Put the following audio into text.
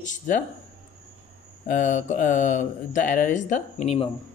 The error is the minimum.